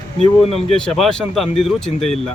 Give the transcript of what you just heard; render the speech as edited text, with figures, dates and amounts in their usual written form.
ನೀವು ನಮಗೆ ಶಬಾಷ್ ಅಂತ ಅಂದಿದ್ರೂ ಚಿಂತೆ ಇಲ್ಲ.